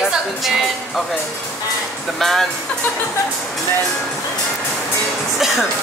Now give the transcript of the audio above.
Has been cheated. Okay. The man. Men.